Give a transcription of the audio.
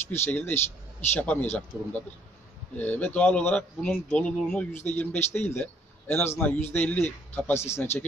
Hiçbir şekilde iş yapamayacak durumdadır. Ve doğal olarak bunun doluluğunu %25 değil de en azından %50 kapasitesine çekebiliriz.